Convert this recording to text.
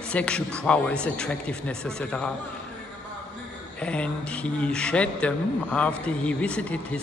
sexual prowess, attractiveness, etc. And he shed them after he visited his